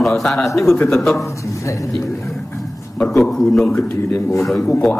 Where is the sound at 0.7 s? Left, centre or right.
Left.